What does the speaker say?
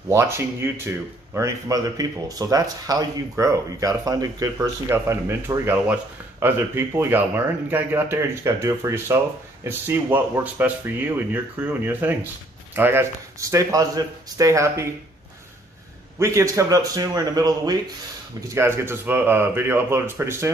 Watching YouTube, learning from other people. So that's how you grow. You got to find a good person. You got to find a mentor. You got to watch other people. You got to learn. You got to get out there and you just got to do it for yourself and see what works best for you and your crew and your things. All right, guys, stay positive, stay happy. Weekend's coming up soon. We're in the middle of the week. We get you guys get this video uploaded pretty soon.